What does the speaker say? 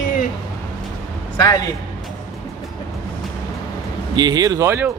Sai ali. Guerreiros, olha.